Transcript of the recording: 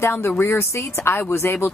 Down the rear seats, I was able